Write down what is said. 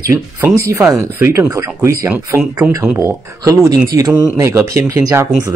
军。冯锡范随郑克塽归降，封忠诚伯，和《鹿鼎记》中那个翩翩家公子。